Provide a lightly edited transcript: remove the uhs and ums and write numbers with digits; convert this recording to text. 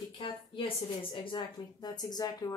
Cat, yes, it is, exactly. That's exactly what.